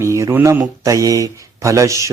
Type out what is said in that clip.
ऋणमुक्तये.